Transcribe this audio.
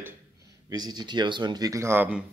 Wie sich die Tiere so entwickelt haben.